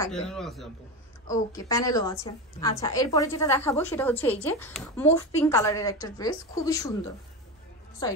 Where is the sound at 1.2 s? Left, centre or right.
Centre.